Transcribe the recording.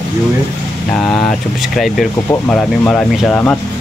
Viewer. Na subscriber ko po. Maraming maraming salamat.